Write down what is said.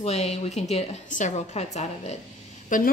Way we can get several cuts out of it. But